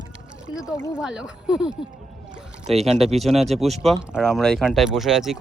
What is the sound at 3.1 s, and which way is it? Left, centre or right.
Speech, centre.